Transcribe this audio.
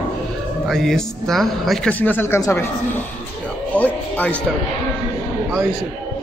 Ahí está. Ay, casi no se alcanza a ver. Ay, ahí está. Ahí sí.